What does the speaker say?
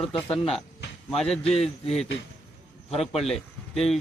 करत असताना माझ्यात जे हे ते फरक पडले ते.